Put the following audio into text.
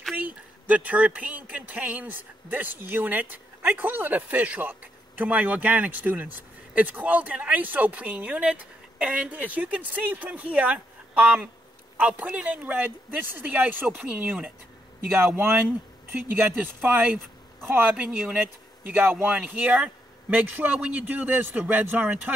The terpene contains this unit. I call it a fishhook to my organic students. It's called an isoprene unit, and as you can see from here, I'll put it in red. This is the isoprene unit. You got one, two, you got this 5 carbon unit. You got one here. Make sure when you do this, the reds aren't touching.